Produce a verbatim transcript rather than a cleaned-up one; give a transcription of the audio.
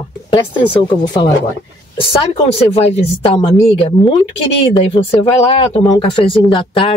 Presta atenção no que eu vou falar agora. Sabe quando você vai visitar uma amiga muito querida e você vai lá tomar um cafezinho da tarde?